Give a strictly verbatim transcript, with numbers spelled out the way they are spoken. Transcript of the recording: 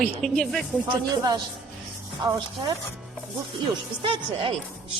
Nie bekuj tylko. Ponieważ oszczep, głupi, już, wystarczy, ej.